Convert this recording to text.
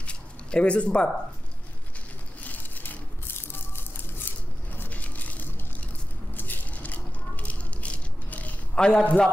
Efesus 4. Ayat 8.